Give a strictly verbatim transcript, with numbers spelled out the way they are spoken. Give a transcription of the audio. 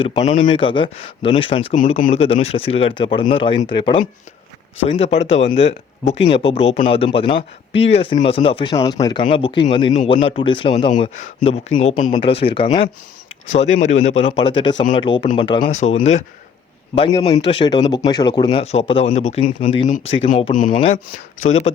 பண்ணணுமேக்காக தனுஷ் ஃபேன்ஸ்க்கு முழுக்க முழுக்க தனுஷ் ரசிகர்களுக்கு எடுத்த படம் தான் ராயன் திரைப்படம். ஸோ இந்த படத்தை வந்து புக்கிங் எப்போ ப்ரோ ஓப்பன் ஆகுதுன்னு பார்த்தீங்கன்னா, பிவிஆர் சினிமாஸ் வந்து அஃபிஷியல் அனௌன்ஸ் பண்ணியிருக்காங்க. புக்கிங் வந்து இன்னும் one R two டேஸில் வந்து அவங்க இந்த புக்கிங் ஓப்பன் பண்ணுறதா சொல்லியிருக்காங்க. ஸோ அதே மாதிரி வந்து பார்த்தீங்கன்னா பல தேட்டர்ஸ் தமிழ்நாட்டில் ஓப்பன் பண்ணுறாங்க. ஸோ வந்து பயங்கரமாக இன்ட்ரெஸ்ட் ரேட்டை வந்து புக் my ஷோவில் கொடுங்க. ஸோ அப்போ தான் வந்து புக்கிங் வந்து இன்னும் சீக்கிரமாக ஓப்பன் பண்ணுவாங்க. ஸோ இதை பற்றி.